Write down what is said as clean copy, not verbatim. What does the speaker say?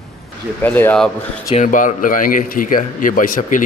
ये पहले आप चिन बार लगाएंगे, ठीक है, ये बाइसेप के लिए।